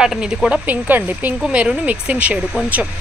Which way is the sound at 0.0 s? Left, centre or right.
Centre.